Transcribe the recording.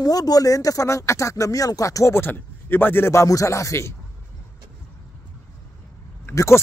Moo doo le ye nte fanaŋ attack naŋ miŋ ye a loŋ ko a too bota le. I be a je la i be a muta la a fee. Because